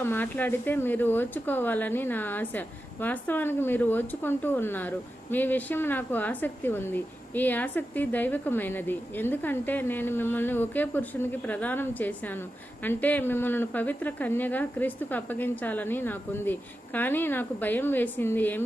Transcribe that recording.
మాట్లాడితే మీరు ఓర్చుకోవాలని నా ఆశ. వాస్తవానికి మీరు ఓర్చుకుంటూ ఉన్నారు. మీ విషయం నాకు ఆసక్తి ఉంది. ఈ ఆసక్తి దైవికమైనది. ఎందుకంటే నేను మిమ్మల్ని ఒకే పురుషునికి ప్రదానం చేశాను. అంటే మిమ్మల్ని పవిత్ర కన్యగా క్రీస్తుకు అప్పగించాలని నాకుంది. కానీ నాకు భయం వేసింది. ఏం